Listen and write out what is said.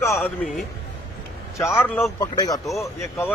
का आदमी चार लोग पकड़ेगा तो ये कवर।